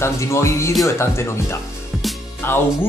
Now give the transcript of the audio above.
Tanti nuovi video e tante novità. Auguri.